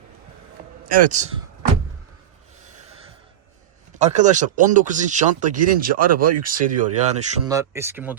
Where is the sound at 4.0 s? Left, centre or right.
Centre.